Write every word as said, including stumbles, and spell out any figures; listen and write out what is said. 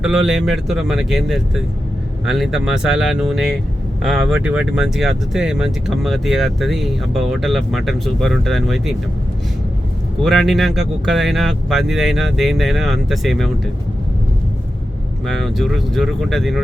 హోటల్లో ఏం పెడుతురో మనకేం తెలుస్తుంది. వాళ్ళు ఇంత మసాలా నూనె అవటి వాటి మంచిగా అద్దితే మంచి కమ్మగా తీయగత్తది. అబ్బా హోటల్లో మటన్ సూపర్ ఉంటుంది అని పోయి తింటాం. కూర వండినాక కుక్కదైనా పందిదైనా దేనిదైనా అంత సేమే ఉంటుంది. మనం జుర్రు జుర్రుకుంటే తినుడు.